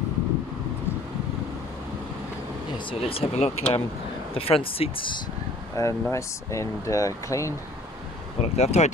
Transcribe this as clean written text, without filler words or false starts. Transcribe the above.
Yeah, so let's have a look. The front seats are nice and clean. Well looked after. I